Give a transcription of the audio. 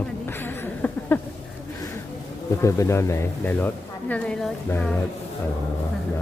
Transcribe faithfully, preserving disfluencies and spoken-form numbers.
เมื่อคืนไปนอนไหน ในรถ นอนในรถ ในรถอ๋อ